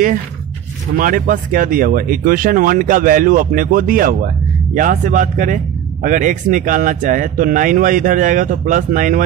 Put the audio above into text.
ये हमारे पास क्या दिया हुआ है, इक्वेशन 1 का वैल्यू अपने को दिया हुआ है। यहाँ से बात करें अगर x निकालना चाहे तो 9y इधर जाएगा तो प्लस 9y।